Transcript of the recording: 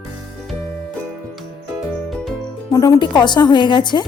মোটামুটি কষা হয়ে গেছে।